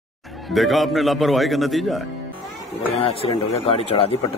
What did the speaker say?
देखा आपने लापरवाही का नतीजा है। यहाँ एक्सीडेंट हो गया, गाड़ी चढ़ा दी पटरी।